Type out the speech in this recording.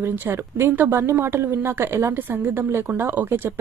వివరించారు. దీంతో బన్నీ మాటలు విన్నాక ఎలాంటి సందిగ్ధం లేకుండా ఓకే చెప్పారు.